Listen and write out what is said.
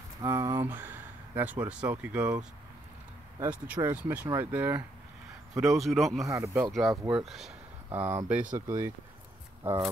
That's where the sulky goes. That's the transmission right there. For those who don't know how the belt drive works, basically,